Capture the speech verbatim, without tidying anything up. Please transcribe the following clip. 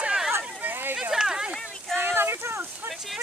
There you go. Stand on your toes.